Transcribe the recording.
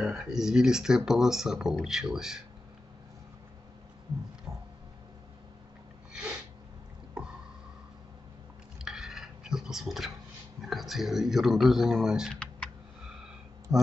Извилистая полоса получилась. Сейчас посмотрим. Мне кажется, я ерундой занимаюсь.